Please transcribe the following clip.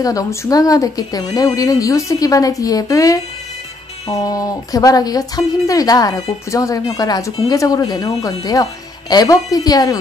너무 중앙화됐기 때문에 우리는 이오스 기반의 DApp을 개발하기가 참 힘들다라고 부정적인 평가를 아주 공개적으로 내놓은 건데요. 에버피디아를